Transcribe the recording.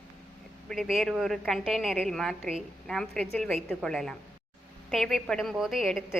இப்படி வேறு ஒரு கண்டெய்னரில் மாற்றி நாம் ஃப்ரிட்ஜில் வைத்து கொள்ளலாம். தேவைப்படும் போது எடுத்து.